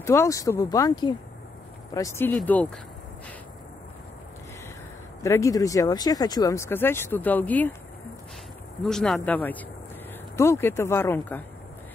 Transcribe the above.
Ритуал, чтобы банки простили долг. Дорогие друзья, вообще хочу вам сказать, что долги нужно отдавать. Долг – это воронка.